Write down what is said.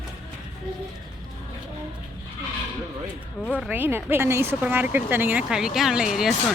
ഓ, rain. തന്നെ ഈ super മാർക്കറ്റിൽ തന്നെ ഇങ്ങനെ കഴിക്കാനുള്ള ഏരിയാസും.